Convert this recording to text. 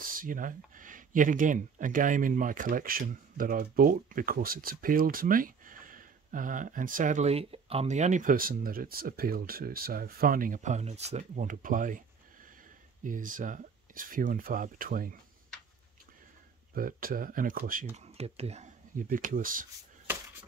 You know, yet again, a game in my collection that I've bought because it's appealed to me. And sadly, I'm the only person that it's appealed to, so finding opponents that want to play is few and far between. But and of course you get the ubiquitous